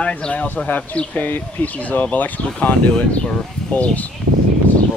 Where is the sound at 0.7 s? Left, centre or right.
Left.